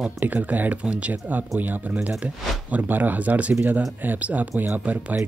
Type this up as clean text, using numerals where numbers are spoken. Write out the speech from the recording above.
Optical का headphone Jack आपको यहाँ पर मिल जाता है और 12,000 से भी ज़्यादा ऐप्स आपको यहाँ पर फायर।